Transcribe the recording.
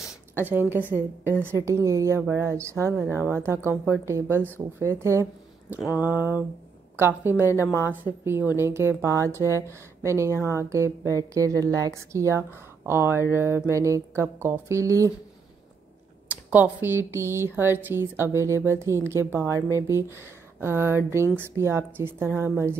अच्छा, इनका sitting area बड़ा अच्छा बना हुआ था, कंफर्टेबल सोफ़े थे। काफ़ी मैं नमाज से फ्री होने के बाद जो है मैंने यहाँ आके बैठ के रिलैक्स किया और मैंने कप कॉफ़ी ली। कॉफ़ी, टी, हर चीज़ अवेलेबल थी इनके बार में भी। ड्रिंक्स भी आप जिस तरह मर्ज़ी।